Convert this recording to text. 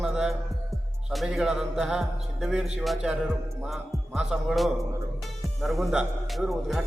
ಸ್ವಾಮೀಜಿಗಳಾದಂತಹ ಸಿದ್ಧವೀರ್ ಶಿವಾಚಾರ್ಯರು ಮಹಾಸ್ವಾಮಿಗಳು ನರಗುಂದ ಇವರು ಉದ್ಘಾಟನೆ.